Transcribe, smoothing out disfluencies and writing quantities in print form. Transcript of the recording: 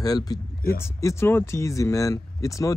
Help it. It's not easy, man. It's not.